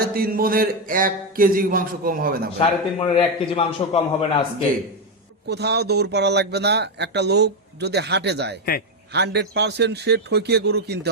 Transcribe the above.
3 মনের 1 কেজি মাংস কম হবে না ভাই। 3.5 মনের 1 কেজি মাংস কম হবে না আজকে। জি। কোথাও দৌড় পাড়া লাগবে না। একটা লোক যদি হাটে যায়, 100% সে ঠকিয়ে গরু কিনতে।